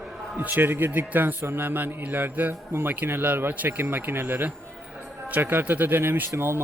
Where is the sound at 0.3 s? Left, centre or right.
Right.